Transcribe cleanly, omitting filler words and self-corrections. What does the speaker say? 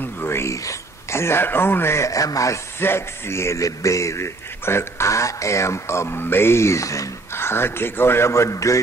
Grace. And not only am I sexy in it, baby, but I am amazing. I take on ever dirty.